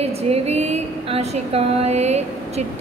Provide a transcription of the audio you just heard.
જેવી આશિકાએ ચિઠ્ઠી.